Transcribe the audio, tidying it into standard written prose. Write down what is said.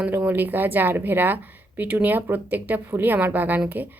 চন্দ্রমল্লিকা, gerbera, petunia প্রত্যেকটা ফুলই আমার বাগানকে।